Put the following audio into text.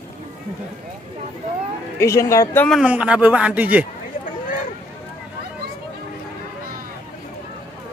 Isin karep temen nang kenapa mati je.